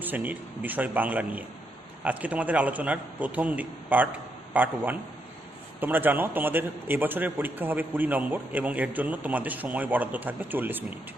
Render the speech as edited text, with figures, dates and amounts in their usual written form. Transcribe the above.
শ্রেণীর বিষয় বাংলা নিয়ে। আজকে তোমাদের আলোচনার প্রথম পার্ট, পার্ট 1। তোমরা জানো তোমাদের এবছরের পরীক্ষা হবে 20 নম্বর এবং এর জন্য তোমাদের সময় বরাদ্দ থাকবে 40 মিনিট।